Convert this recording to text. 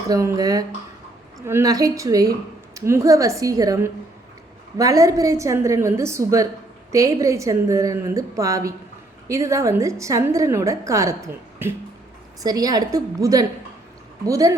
இருக்கிறவங்க, நகைச்சுவை, முக வசீகரம். வளர்பிறை சந்திரன் வந்து சுபர், தேய்பிறை சந்திரன் வந்து பாவி. இதுதான் வந்து சந்திரனோட காரத்துவம். சரியா? அடுத்து புதன். புதன்.